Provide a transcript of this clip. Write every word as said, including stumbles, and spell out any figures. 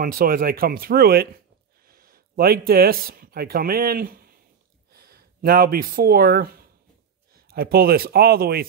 And so as I come through it, like this, I come in. Now before I pull this all the way